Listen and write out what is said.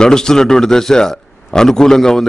నడుస్తున్నటువంటి దశ అనుకూలంగా ఉంది.